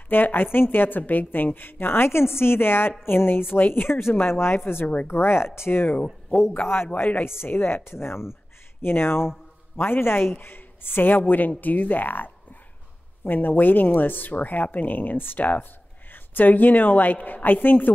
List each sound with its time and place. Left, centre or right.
0.1 s a woman's voice: left
4.3 s speech: left
6.6 s a woman's voice: left
7.2 s speech: left
8.8 s a woman's voice: left
13.3 s speech: left